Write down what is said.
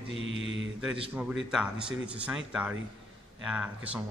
Delle disponibilità di servizi sanitari che sono.